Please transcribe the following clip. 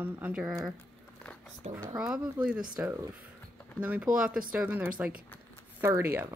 Under stove. Probably the stove. And then we pull out the stove and there's like 30 of